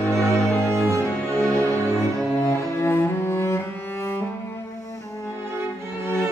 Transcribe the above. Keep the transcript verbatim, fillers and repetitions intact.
(no speech)